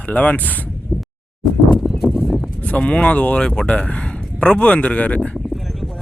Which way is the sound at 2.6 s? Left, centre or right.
Left.